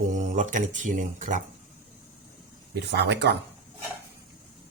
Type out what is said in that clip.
รุงรสกันอีกทีหนึ่งครับ ปิดฝาไว้ก่อน